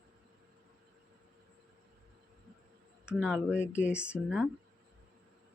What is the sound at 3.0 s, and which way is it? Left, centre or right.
Speech, centre.